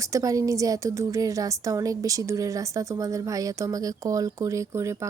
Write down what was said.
বুঝতে পারিনি যে এত দূরের রাস্তা, অনেক বেশি দূরের রাস্তা। তোমাদের ভাইয়া তো আমাকে কল করে করে।